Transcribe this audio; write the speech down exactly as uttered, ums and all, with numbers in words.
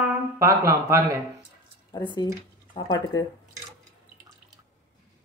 பார்க்கலாம் பாருங்க. அரிசி சாப்பாட்டுக்கு.